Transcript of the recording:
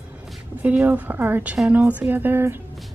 Video for our channel together.